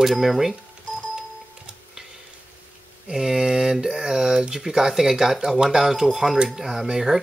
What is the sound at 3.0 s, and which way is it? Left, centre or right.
Speech, centre.